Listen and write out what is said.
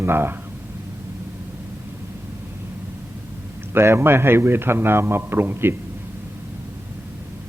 นา แต่ไม่ให้เวทนามาปรุงจิต